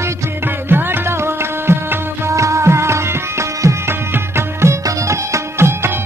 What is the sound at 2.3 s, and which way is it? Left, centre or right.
Music, right.